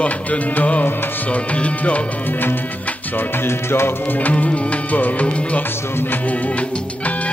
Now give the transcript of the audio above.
Dendam sakit dahulu, sakit dahulu belumlah sembuh.